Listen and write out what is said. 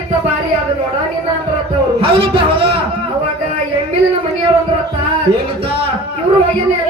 ಬಾರಿ ಅದು ನೋಡ ನಿನ್ನ ಅಂದ್ರತ್ತ ಅವ್ರು. ಹೌದಪ್ಪ, ಹೌದಾ. ಅವಾಗ ಎಮ್ಮಿಲಿನ ಮನೆಯವ್ರು ಅಂದ್ರತ್ತ. ಏನಂತ? ಇವ್ರು ಹೋಗ್ಯಾನ.